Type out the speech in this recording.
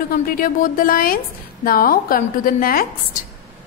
To complete your both the lines. Now come to the next.